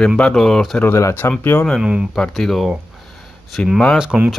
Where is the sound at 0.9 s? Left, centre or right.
Left.